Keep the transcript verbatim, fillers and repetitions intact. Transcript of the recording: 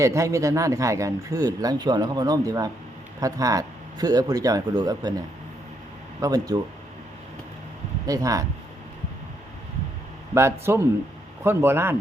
ศไทยมีตำนานคล้ายกัน คือหลังช่วงนครพนมที่ว่าพระธาตุคือเอิบพระพุทธเจ้ากระดูกเอิบเพิ่นเนี่ย บ่บรรจุ ในธาตุ บาดซุ่มคนโบราณ